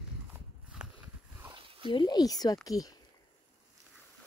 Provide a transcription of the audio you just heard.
E olha isso aqui.